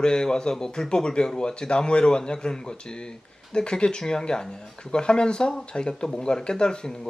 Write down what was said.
와서 뭐 불법을 배우러 왔지 나무회로 왔냐 그러는 거지. 근데 그게 중요한 게 아니야. 그걸 하면서 자기가 또 뭔가를 깨달을 수 있는.